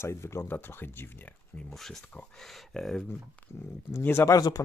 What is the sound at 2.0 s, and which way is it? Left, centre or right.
Speech, left.